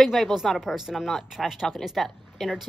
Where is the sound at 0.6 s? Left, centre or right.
Centre.